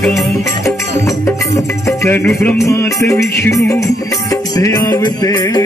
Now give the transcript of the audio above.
तैनू ब्रह्मा ते विष्णु ध्यावते।